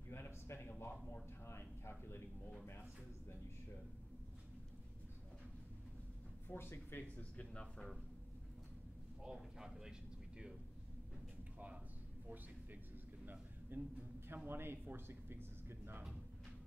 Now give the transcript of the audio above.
You end up spending a lot more time calculating molar masses than you should. So, 4 sig figs is good enough for all the calculations we do in class. 4 sig figs is good enough. In Chem 1A, 4 sig figs is good enough.